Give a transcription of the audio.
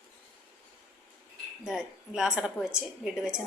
Glass അടപ്പ് വെച്ച് lid വെച്ച്.